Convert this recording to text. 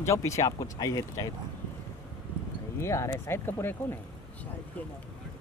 जाओ पीछे, आपको चाहिए तो चाहिए था। ये आ रहा है शाहिद कपूर है, कौन है?